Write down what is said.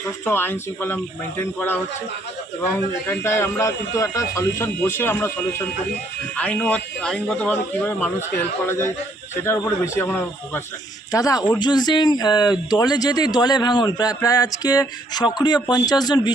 যথেষ্ট আইন শৃঙ্খলা মেনটেন করা হচ্ছে এবং এখানটায় আমরা কিন্তু একটা সলিউশন বসে আমরা সলিউশন করি। আইনগতভাবে কীভাবে মানুষকে হেল্প করা যায় সেটার উপরে বেশি আমরা ফোকাস রাখি। দাদা, অর্জুন সিং দলে যেতেই দলে ভাঙন, প্রায় আজকে সক্রিয় 50 জন।